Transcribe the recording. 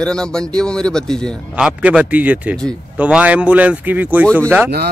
मेरा नाम बंटी है, वो मेरे भतीजे हैं। आपके भतीजे थे जी। तो वहाँ एम्बुलेंस की भी कोई सुविधा?